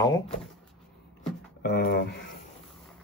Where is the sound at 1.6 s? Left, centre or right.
Left.